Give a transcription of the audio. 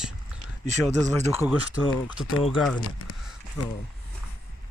I się odezwać do kogoś, kto to ogarnia. No.